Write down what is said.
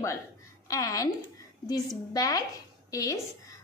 And this bag is